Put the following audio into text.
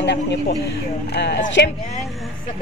Anak niyo po. Syempre,